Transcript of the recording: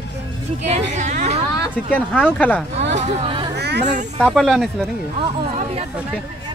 Chicken হাঁহ। Chicken হাঁহো খালা? মানে তাৰ পৰা লৈ আনিছিলা নেকি? অ'কে।